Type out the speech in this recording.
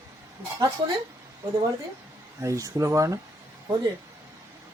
কাজ করে ওদের বাড়িতে। আর স্কুলে পড়ে না? করে।